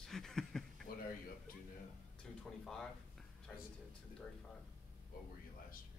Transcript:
What are you up to now? 225, trying to get to 235. What were you last year?